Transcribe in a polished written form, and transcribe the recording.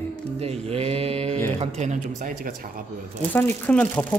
근데 얘한테는 좀 사이즈가 작아 보여서. 우산이 크면 덮어.